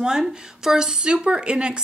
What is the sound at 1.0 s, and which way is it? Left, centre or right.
Speech, right.